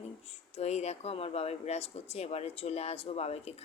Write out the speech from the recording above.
তো এই দেখো আমার বাবাই ব্রাশ করছে, এবারে চলে আসবো বাবাইকে।